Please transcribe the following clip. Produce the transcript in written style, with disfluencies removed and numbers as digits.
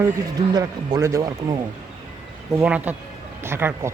কিছু ধুমধারাক্কা বলে দেওয়ার কোনো প্রবণতা থাকার কথা।